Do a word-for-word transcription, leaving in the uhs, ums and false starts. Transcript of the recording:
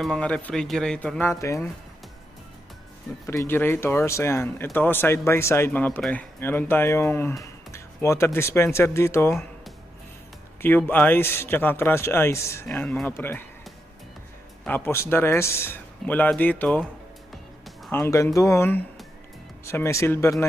Yung mga refrigerator natin. Refrigerators, ayan. Ito, side by side mga pre. Meron tayong water dispenser dito, cube ice, tsaka crush ice. Ayan mga pre. Tapos the rest, mula dito hanggang doon sa may silver na.